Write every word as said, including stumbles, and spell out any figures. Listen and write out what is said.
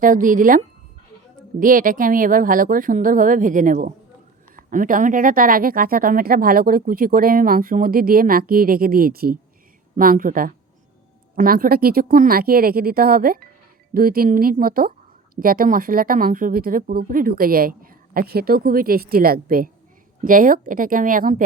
দিয়ে দিলাম। দিয়ে এটাকে আমি এবার ভালো করে সুন্দরভাবে ভেজে নেব। আমি টমেটোটা তার আগে কাঁচা টমেটোটা ভালো করে কুচি করে আমি মাংসের মধ্যে দিয়ে মাখিয়ে রেখে দিয়েছি। মাংসটা মাংসটা কিছুক্ষণ মাখিয়ে রেখে দিতে হবে দুই তিন মিনিট মতো, যাতে মশলাটা মাংসের ভিতরে পুরোপুরি ঢুকে যায় আর খেতেও খুবই টেস্টি লাগবে। যাই হোক, এটাকে আমি এখন।